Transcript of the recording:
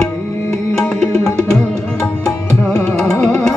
देवता।